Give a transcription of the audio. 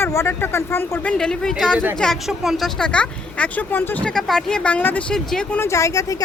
আর অর্ডারটা কনফার্ম করবেন। Delivery charge হচ্ছে 150 টাকা। 150 টাকা পাঠিয়ে বাংলাদেশের যে কোনো জায়গা থেকে।